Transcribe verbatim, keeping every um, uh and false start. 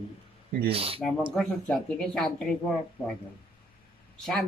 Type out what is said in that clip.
Nggih. Lah mongko sejatine santri ku apa to?